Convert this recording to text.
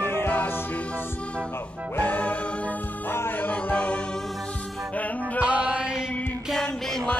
Ashes of where I arose, and I can be my.